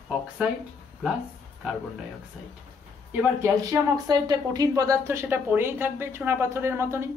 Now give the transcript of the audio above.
Oxide plus carbon dioxide. এবার calcium অক্সাইডটা কঠিন পদার্থ, সেটা পড়েই থাকবে চুনাপাথরের মতনই।